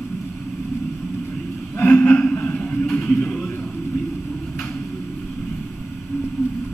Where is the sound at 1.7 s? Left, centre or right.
Left.